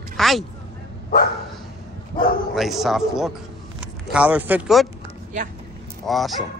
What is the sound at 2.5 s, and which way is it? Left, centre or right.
A man's voice, centre.